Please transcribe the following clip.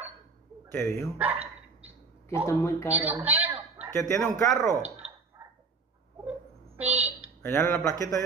¿Qué dijo? Que está muy caro. Que tiene un carro. Sí. Allá la plaquita.